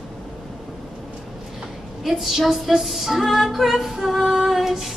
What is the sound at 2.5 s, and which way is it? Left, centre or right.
Female singing, centre.